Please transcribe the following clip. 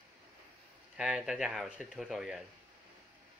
嗨，大家好，我是秃头猿。